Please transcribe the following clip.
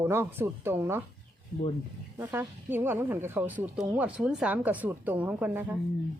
เนาะสูตรตรงเนาะ บน นะคะนี่งวดมันหันกับเขาสูตรตรงงวด03กับสูตรตรงของคนนะคะ อืม